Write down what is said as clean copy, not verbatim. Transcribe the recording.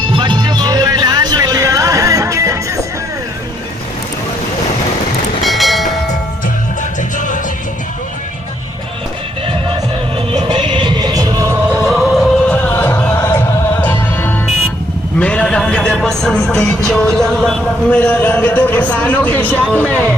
बच्चों को मैदान में। मेरा रंग दे बसंती चोला, मेरा रंग दे। किसानों के शक में।